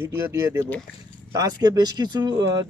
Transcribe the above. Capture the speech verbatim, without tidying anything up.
Video দিয়ে দেব। তা আজকে বেশ কিছু।